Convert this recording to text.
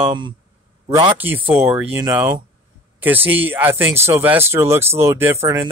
Rocky 4, you know, because I think Sylvester looks a little different in